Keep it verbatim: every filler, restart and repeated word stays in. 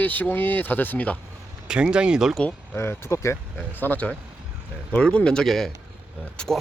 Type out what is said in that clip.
시공이 다 됐습니다. 굉장히 넓고 에, 두껍게 에, 싸놨죠. 에, 넓은 면적에 에, 두껍.